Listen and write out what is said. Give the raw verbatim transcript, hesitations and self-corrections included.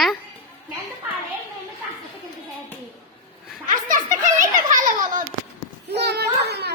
Ma'am তো পারে, ma'am তো আস্তে আস্তে খেলতে চাই আর কি। আস্তে আস্তে খেললেই তো ভালো বলো।